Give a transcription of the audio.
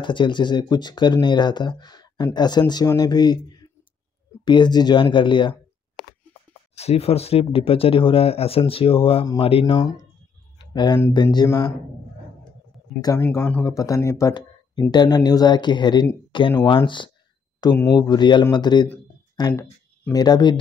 था चेल्सी से, कुछ कर नहीं रहा था। एंड एसेंसियो ने भी PSG join कर लिया। सिर्फ और सिर्फ डिपार्चर ही हो रहा है। एसेंसियो हुआ, Marino and Benzema. Incoming कौन होगा पता नहीं, but internal news आया कि Harry Kane wants to move Real Madrid. And मेरा भी।